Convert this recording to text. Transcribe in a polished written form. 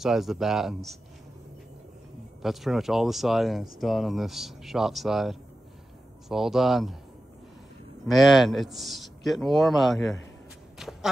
Besides the battens. That's pretty much all the siding that's done on this shop side. It's all done. Man, it's getting warm out here.